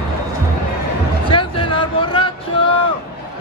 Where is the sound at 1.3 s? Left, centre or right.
Centre.